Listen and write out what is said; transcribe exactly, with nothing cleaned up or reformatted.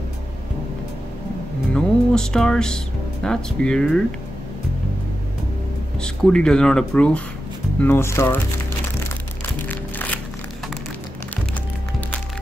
No stars? That's weird. Scooty does not approve. No star.